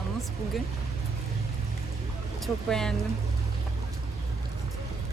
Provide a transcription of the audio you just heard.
Yalnız bugün. Çok beğendim.